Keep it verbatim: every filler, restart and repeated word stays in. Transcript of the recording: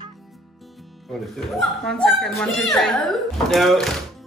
One second, one, two, three. No.